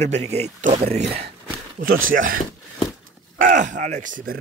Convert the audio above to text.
Berberikeittoa perkele. Usot siellä. Aleksi.